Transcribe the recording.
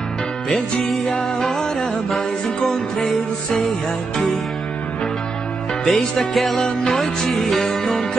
Perdi a hora, mas encontrei você aqui. Desde aquela noite eu nunca.